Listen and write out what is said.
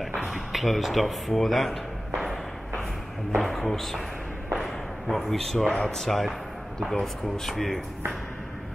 That could be closed off for that. And then of course what we saw outside, the golf course view.